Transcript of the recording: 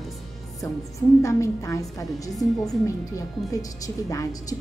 São fundamentais para o desenvolvimento e a competitividade de